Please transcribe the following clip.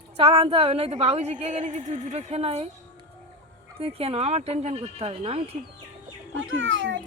চাল আনতে হবে, নয়তো বাবুজি কে গেলে তুই দুটো খেয়ে নাও, তুই খেয়ে নাও, আমার টেনশন করতে হবে না, আমি ঠিক।